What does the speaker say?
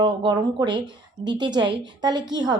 গরম করে দিতে যাই, তাহলে কী হবে?